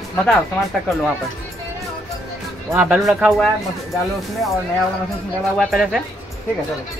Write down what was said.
बताओ सामान पैक कर लो। वहाँ पर वहाँ बैलून रखा हुआ है, डालो उसमें, और नया वाला मशीन उसमें डाला हुआ है पहले से, ठीक है। चलो।